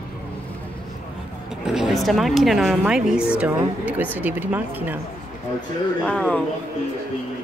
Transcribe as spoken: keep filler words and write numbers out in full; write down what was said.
Questa macchina non ho mai visto, questo tipo di macchina. Wow.